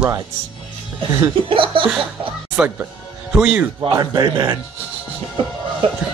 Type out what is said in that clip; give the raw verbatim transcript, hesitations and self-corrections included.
Rights. It's like, but who are you? I'm Bayman.